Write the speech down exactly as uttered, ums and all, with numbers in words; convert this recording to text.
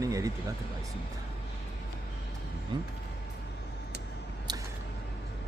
엘이디가 들어가 있습니다. 음.